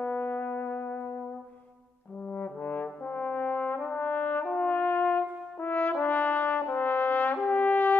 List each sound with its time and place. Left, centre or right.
0.0 s music: left
2.2 s brass instrument: left